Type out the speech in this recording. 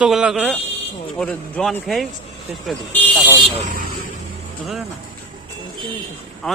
গোলা করে ওর জোয়ান খেয়ে শেষ করে দিই, টাকা পয়সা হবে, বুঝলে না?